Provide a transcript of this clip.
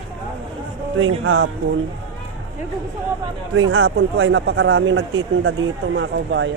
Tuwing hapon. Tuwing hapon po ay napakaraming nagtitinda dito, mga kaubayan.